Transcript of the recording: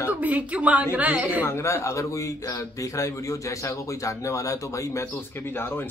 तू भीख क्यों मांग रहा है? नहीं मांग रहा है। अगर कोई देख रहा है वीडियो, जय शाह को कोई जानने वाला है तो भाई मैं तो उसके भी जा रहा हूँ।